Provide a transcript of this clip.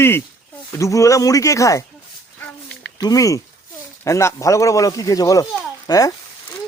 দুপুরবেলা মুড়ি কে খায়? তুমি? হ্যাঁ, না, ভালো করে বলো কি খেয়েছো বলো। হ্যাঁ।